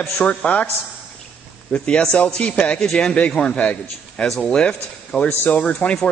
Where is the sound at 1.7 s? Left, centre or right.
Centre.